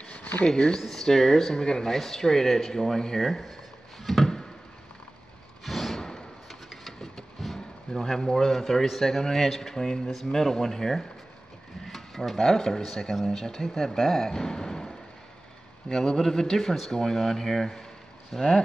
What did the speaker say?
Okay, here's the stairs, and we got a nice straight edge going here. We don't have more than a 32nd of an inch between this middle one here, or about a 32nd of an inch. I take that back. We got a little bit of a difference going on here. So that?